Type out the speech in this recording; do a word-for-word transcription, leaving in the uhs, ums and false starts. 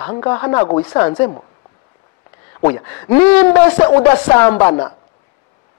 Ahangaha ntabwo wisanzemo. Oya, nimba se udasambana.